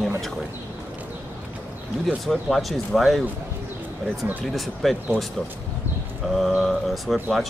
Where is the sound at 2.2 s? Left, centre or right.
Centre.